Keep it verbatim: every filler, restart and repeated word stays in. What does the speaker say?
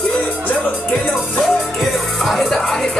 Yeah, never get no fuck. Yeah. I hit the, I hit the.